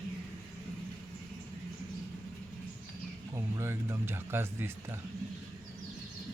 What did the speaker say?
कोंबडो एकदम झकास दिसता.